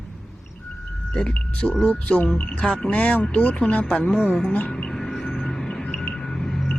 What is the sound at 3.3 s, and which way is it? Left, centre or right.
Speech, left.